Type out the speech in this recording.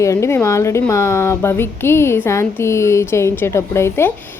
అండి. మేము ఆల్రెడీ మా భవికి శాంతి చేయించేటప్పుడు అయితే.